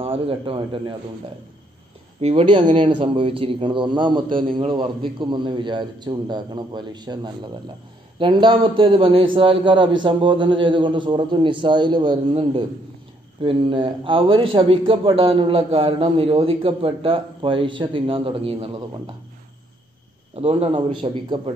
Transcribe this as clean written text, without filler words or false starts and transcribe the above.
നാല് ഘട്ടമായിട്ട് തന്നെ അതുണ്ടായത്. ഇവിടെ അങ്ങനെയാണ് സംഭവിച്ചിരിക്കുന്നത്. ഒന്നാമത്തേത്, നിങ്ങൾ വർദ്ധിക്കുമെന്ന് വിചാരിച്ച് ഉണ്ടാക്കണ പലിശ നല്ലതല്ല. രണ്ടാമത്തേത്, ബനി ഇസ്രായേൽക്കാർ അഭിസംബോധന ചെയ്തുകൊണ്ട് സൂറത്തു നിസായിൽ വരുന്നുണ്ട്, പിന്നെ അവർ ശപിക്കപ്പെടാനുള്ള കാരണം നിരോധിക്കപ്പെട്ട പലിശ തിന്നാൻ തുടങ്ങി എന്നുള്ളത് കൊണ്ടാണ്. അതുകൊണ്ടാണ് അവർ ശപിക്കപ്പെട്ടത്.